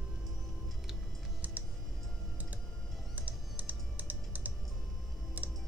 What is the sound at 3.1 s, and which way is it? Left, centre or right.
Typing, right.